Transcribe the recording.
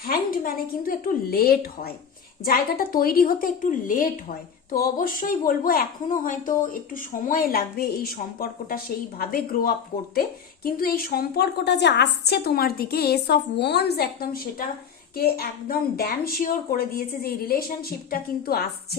Hanged ম্যানে কিন্তু একটু late হয়, জায়গাটা তৈরি হতে একটু লেট হয়। তো অবশ্যই বলবো এখনও হয়তো একটু সময় লাগবে এই সম্পর্কটা সেইভাবে গ্রো আপ করতে, কিন্তু এই সম্পর্কটা যে আসছে তোমার দিকে, S of wands একদম সেটাকে একদম ড্যাম শিওর করে দিয়েছে যে এই রিলেশনশিপটা কিন্তু আসছে।